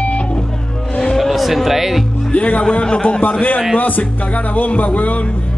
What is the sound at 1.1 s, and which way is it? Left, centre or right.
Speech, centre.